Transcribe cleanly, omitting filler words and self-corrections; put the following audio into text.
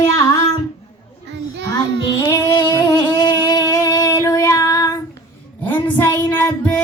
ሃሌሉያ። እንዘ ይነብሩ።